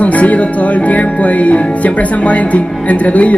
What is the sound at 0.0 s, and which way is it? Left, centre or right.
Speech, left.